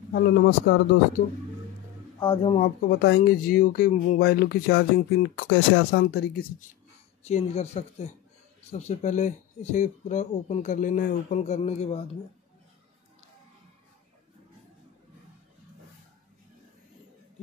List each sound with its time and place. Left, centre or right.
0.1 s speech: left
2.1 s speech: centre; by 6.4 s left
7.2 s speech: left